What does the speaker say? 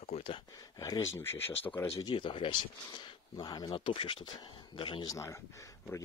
Какое-то грязнючее. Сейчас только разведи эту грязь. Ногами натопчешь тут, даже не знаю. Вроде.